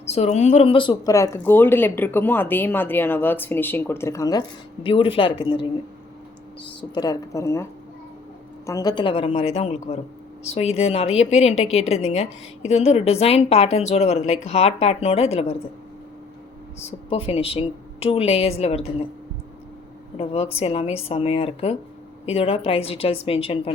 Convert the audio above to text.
So ரொம்ப ரொம்ப சூப்பராக இருக்குது. கோல்டில் எப்படி இருக்குமோ அதே மாதிரியான ஒர்க்ஸ் ஃபினிஷிங் கொடுத்துருக்காங்க. பியூட்டிஃபுல்லாக இருக்குது. இந்த ரிங் சூப்பராக இருக்குது பாருங்கள். தங்கத்தில் வர மாதிரி தான் உங்களுக்கு வரும். ஸோ இது நிறைய பேர் என்கிட்ட கேட்டிருந்தீங்க. இது வந்து ஒரு டிசைன் பேட்டர்ன்ஸோடு வருது. லைக் ஹார்ட் பேட்டர்னோட இதில் வருது. Super finishing, two லேயர்ஸில் வருதுங்க. இதோட ஒர்க்ஸ் எல்லாமே செமையாக இருக்குது. இதோட price details mention.